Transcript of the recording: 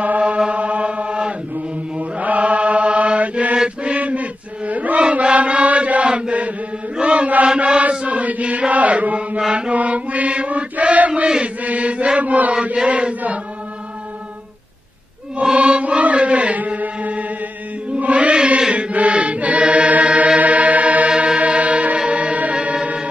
N'umurage twimitse, rungano rya mbere, rungano sugira, rungano mwibuke mwizihize mwogeza, muvuge muririmbe.